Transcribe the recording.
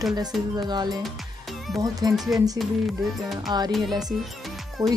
Laces लगा लें, बहुत फैंसी फैंसी भी आ रही है लेसेस। कोई।